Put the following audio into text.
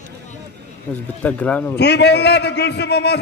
O'zi bitta главный. To'y bolalarni Gulsum momosi.